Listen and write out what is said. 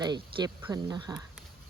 ได้เก็บเพิ่นนะคะ